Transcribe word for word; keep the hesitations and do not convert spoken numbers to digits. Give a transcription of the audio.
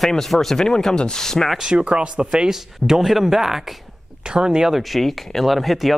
Famous verse, if anyone comes and smacks you across the face, don't hit him back. Turn the other cheek and let him hit the other.